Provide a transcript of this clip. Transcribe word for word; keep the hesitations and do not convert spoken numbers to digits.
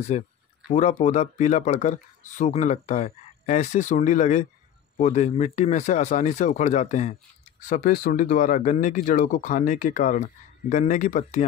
से पूरा पौधा पीला पड़कर सूखने लगता है। ऐसे सुंडी लगे पौधे मिट्टी में से आसानी से उखड़ जाते हैं। सफ़ेद सुंडी द्वारा गन्ने की जड़ों को खाने के कारण गन्ने की पत्तियां।